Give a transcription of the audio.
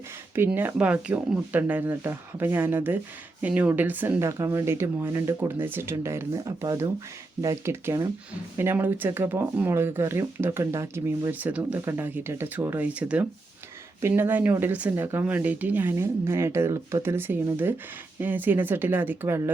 പിന്നെ ബാക്കി മുട്ട ഉണ്ടായിരുന്നു കേട്ടോ. അപ്പോൾ ഞാനത് ന്യൂഡിൽസ് ഉണ്ടാക്കാൻ വേണ്ടിയിട്ട് മോനുണ്ട് കൊടുന്ന് വെച്ചിട്ടുണ്ടായിരുന്നു. അപ്പോൾ അതും ഉണ്ടാക്കിയെടുക്കുകയാണ്. പിന്നെ നമ്മൾ ഉച്ചയ്ക്ക് അപ്പോൾ മുളക് കറിയും ഇതൊക്കെ ഉണ്ടാക്കി, മീൻ പൊരിച്ചതും ഇതൊക്കെ ഉണ്ടാക്കിയിട്ടോ ചോറ് കഴിച്ചത്. പിന്നെ അതാ ന്യൂഡിൽസ് ഉണ്ടാക്കാൻ വേണ്ടിയിട്ട് ഞാൻ ഇങ്ങനെയായിട്ട് എളുപ്പത്തിൽ ചെയ്യണത്. ചീനച്ചട്ടിയിൽ ആദ്യം വെള്ളം.